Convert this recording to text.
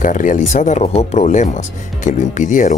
Realizada arrojó problemas que lo impidieron.